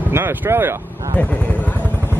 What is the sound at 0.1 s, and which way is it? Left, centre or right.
Speech, right.